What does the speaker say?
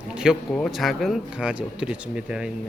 귀엽고 작은 강아지 옷들이 준비되어 있네요.